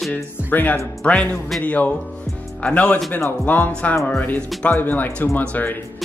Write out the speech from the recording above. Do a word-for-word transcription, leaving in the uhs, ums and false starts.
Bring out a brand new video. I know it's been a long time already. It's probably been like two months already.